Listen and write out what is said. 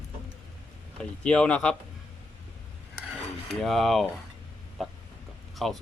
ไข่เจียวนะครับ ไข่เจียว ตักกับข้าว